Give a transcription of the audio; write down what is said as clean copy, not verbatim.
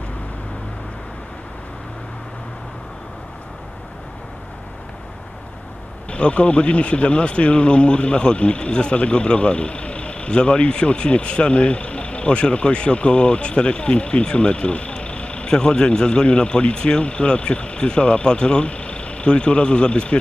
Około godziny 17 runął mur na chodnik ze Starego Browaru. Zawalił się odcinek ściany o szerokości około 4-5 metrów. Przechodzień zadzwonił na policję, która przysłała patrol, który tu razu zabezpieczył.